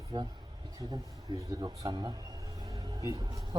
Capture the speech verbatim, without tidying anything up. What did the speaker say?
Falan bitirdim yüzde doksanla. Bir.